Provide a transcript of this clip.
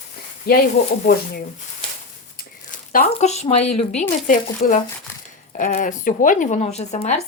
Я його обожнюю. Також мої любимі, це я купила сьогодні, воно вже замерзло.